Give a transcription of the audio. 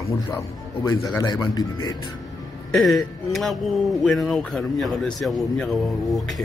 Udlwangu obenzakala ebantwini bethu. Nxa ku wena nxa ukhala umnyaka lwesiya umnyaka wokhetho.